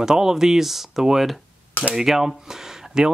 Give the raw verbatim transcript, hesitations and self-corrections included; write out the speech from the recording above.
With all of these, the wood, there you go. The only